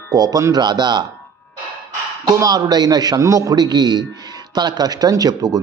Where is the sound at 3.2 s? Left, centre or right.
Right.